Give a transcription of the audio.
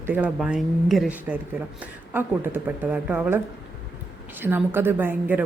കുട്ടികളെ ഭയങ്കര ഇഷ്ടമായിരിക്കുമല്ലോ, ആ കൂട്ടത്തിൽ പെട്ടതാട്ടോ അവൾ. പക്ഷെ നമുക്കത് ഭയങ്കര.